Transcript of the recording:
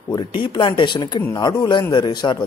ஒரு டீ பிளான்டேஷனுக்கு நடுவில் இந்த ரிசார்ட்.